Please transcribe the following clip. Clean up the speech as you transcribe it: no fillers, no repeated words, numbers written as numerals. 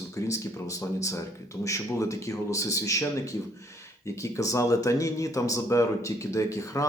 Українській православній церкві. Тому що були такі голоси священників, які казали, та ні, ні, там заберуть тільки деякі храми.